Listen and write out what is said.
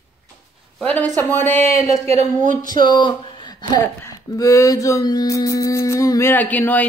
Bueno, mis amores, los quiero mucho. Besos. Mira, aquí no hay.